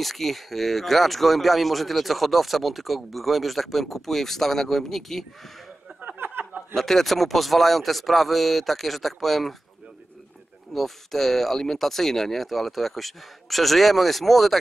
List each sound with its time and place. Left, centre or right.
0.0 s speech: centre
6.1 s a sound: right
6.7 s speech: centre
10.7 s speech: centre